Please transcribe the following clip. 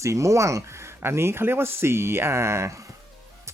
สีม่วง อันนี้เขาเรียกว่าสี